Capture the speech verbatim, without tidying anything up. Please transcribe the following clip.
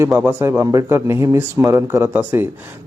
बाबासाहेब आंबेडकर नेहमी स्मरण करत असे.